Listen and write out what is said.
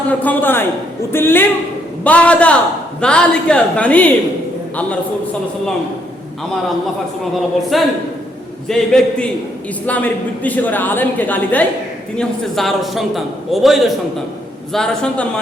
আপনার ক্ষমতা নাই। উতিল্লিম বাদা যালিকা জানিম। আল্লাহ রাসূল সাল্লাল্লাহু আলাইহি ওয়াসাল্লাম, আমার আল্লাহ পাক সুবহানাহু ওয়া তাআলা বলছেন, যে ব্যক্তি ইসলামের বিদ্বেষী করে আলেমকে গালি দেয়, তিনি হচ্ছে জারর সন্তান, অবৈধ সন্তান। জারর সন্তান।